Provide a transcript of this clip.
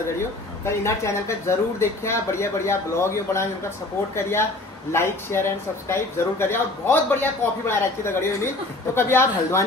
दगड़ियों। तो इना चैनल का जरूर देखिया, बढ़िया बढ़िया ब्लॉग यो बनाए, उनका सपोर्ट करिया, like share and subscribe जरूर करिया। और बहुत बढ़िया कॉफी बना रखी दगड़ियों इन्हीं, तो कभी आप हल्द्वानी।